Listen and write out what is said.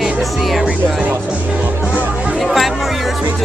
To see everybody. In 5 more years, we'll do.